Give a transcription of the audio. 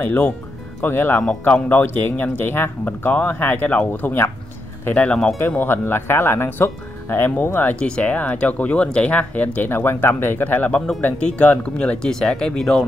Này luôn, có nghĩa là một công đôi chuyện nha anh chị ha, mình có hai cái đầu thu nhập. Thì đây là một cái mô hình là khá là năng suất, em muốn chia sẻ cho cô chú anh chị ha. Thì anh chị nào quan tâm thì có thể là bấm nút đăng ký kênh cũng như là chia sẻ cái video.